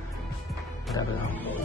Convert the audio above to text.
Never know.